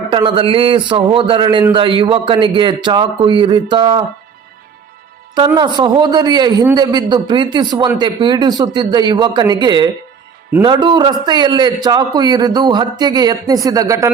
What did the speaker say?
ಪಟ್ಟಣದಲ್ಲಿ ಸಹೋದರನಿಂದ ಯುವಕನಿಗೆ ಚಾಕು ಇರಿತ. ತನ್ನ ಸಹೋದರಿಯ ಹಿಂದೆ ಬಿದ್ದು ಪ್ರೀತಿಸುವಂತೆ ಪೀಡಿಸುತ್ತಿದ್ದ ಯುವಕನಿಗೆ ನಡು ರಸ್ತೆಯಲ್ಲೇ ಚಾಕು ಇರಿದು ಹತ್ಯೆಗೆ ಯತ್ನಿಸಿದ ಘಟನೆ.